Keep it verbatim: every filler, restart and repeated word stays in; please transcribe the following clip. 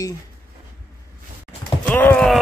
Oh!